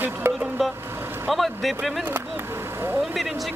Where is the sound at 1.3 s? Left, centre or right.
Centre.